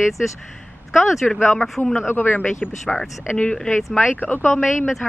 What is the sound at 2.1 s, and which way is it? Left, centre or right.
Speech, left.